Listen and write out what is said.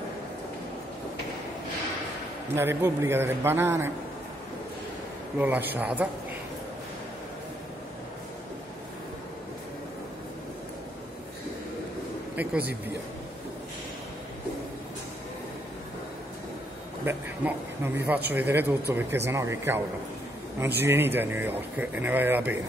La Repubblica delle Banane l'ho lasciata. E così via. Beh, mo non vi faccio vedere tutto perché sennò che cavolo, non ci venite a New York e ne vale la pena.